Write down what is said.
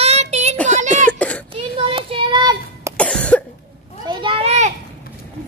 3 बॉले 6 रन। सही जा रहे।